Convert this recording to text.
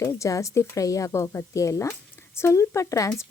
ಜಾಸ್ತಿ ಫ್ರೈ ಆಗೋ ಅಗತ್ಯ ಇಲ್ಲ. ಸ್ವಲ್ಪ.